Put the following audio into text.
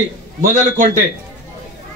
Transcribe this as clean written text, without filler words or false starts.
మొదలుకొంటే.